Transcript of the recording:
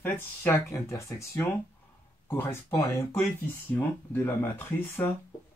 En fait, chaque intersection correspond à un coefficient de la matrice.